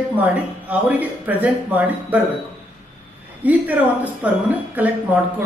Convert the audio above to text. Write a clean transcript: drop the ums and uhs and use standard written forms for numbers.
ಮಾಡಿ ಅವರಿಗೆ ಪ್ರೆಸೆಂಟ್ ಮಾಡಿ ಬರಬೇಕು. ಈ ಥರ ಒಂದು ಸ್ಪರ್ಮನ್ನ ಕಲೆಕ್ಟ್ ಮಾಡ್ಕೊಳ್ಳೋ.